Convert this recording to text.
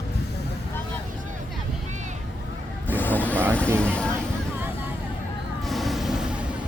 Truyền thông parking.